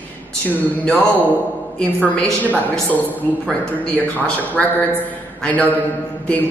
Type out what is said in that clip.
To know information about your soul's blueprint through the Akashic Records. I know they